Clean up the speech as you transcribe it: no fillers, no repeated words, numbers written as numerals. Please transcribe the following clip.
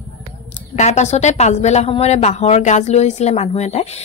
তাৰ পাছতে পাছবেলা সময়তে বাঁহৰ গাজ লৈ আহিছিলে মানুহ এটাই।